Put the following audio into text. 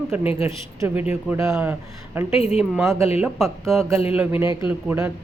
ఇంకా next video కూడా అంటే ఇది మా గల్లీలో, పక్క గల్లీలో వినాయకులు కూడా.